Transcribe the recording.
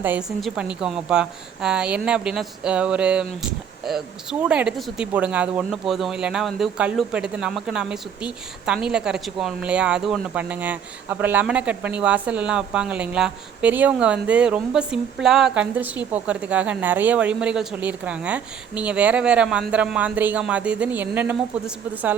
தயவு செஞ்சு பண்ணிக்கோங்கப்பா. என்ன அப்படின்னா ஒரு சூடம் எடுத்து சுற்றி போடுங்க, அது ஒன்று போதும். இல்லைன்னா வந்து கல்லுப்பு எடுத்து நமக்கு நாமே சுற்றி தண்ணியில் கரைச்சிக்குவோம் இல்லையா, அது ஒன்று பண்ணுங்கள். அப்புறம் லெமனை கட் பண்ணி வாசலெல்லாம் வைப்பாங்க இல்லைங்களா. பெரியவங்க வந்து ரொம்ப சிம்பிளாக கண் திருஷ்டி போக்குறதுக்காக நிறைய வழிமுறைகள் சொல்லியிருக்கிறாங்க. நீங்கள் வேறு வேறு மந்திரம் மாந்திரீகம் அது இதுன்னு என்னென்னமோ புதுசு புதுசாக.